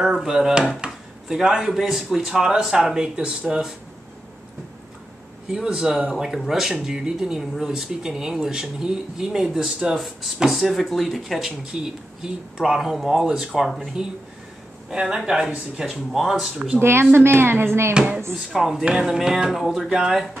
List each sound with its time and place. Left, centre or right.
0.0 s speech: centre
5.5 s speech: centre
11.6 s speech: centre
16.1 s speech: centre
17.2 s a woman's voice: right
17.9 s speech: right
18.3 s speech: centre